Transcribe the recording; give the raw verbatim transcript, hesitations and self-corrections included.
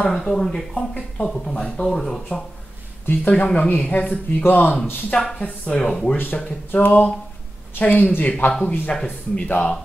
하면 떠오르는 게 컴퓨터 보통 많이 떠오르죠, 그렇죠? 디지털 혁명이 has begun, 시작했어요. 뭘 시작했죠? change, 바꾸기 시작했습니다.